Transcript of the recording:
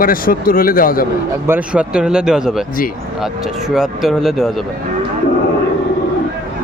70 হলে দেওয়া যাবে। একবারে 70 হলে দেওয়া যাবে। জি। আচ্ছা, 70 হলে দেওয়া যাবে।